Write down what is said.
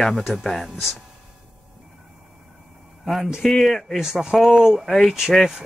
Amateur bands. And here is the whole HF